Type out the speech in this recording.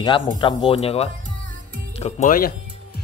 Áp 100V nha các bác, cực mới nha.